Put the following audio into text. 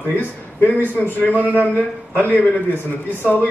Benim ismim Süleyman Önemli. Haliliye Belediyesi'nin İş Sağlığı